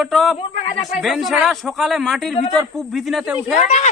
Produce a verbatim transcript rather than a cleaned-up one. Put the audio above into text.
Ben ছাড়া সকালে মাটির ভিতর পুব ভিদিনাতে উঠে।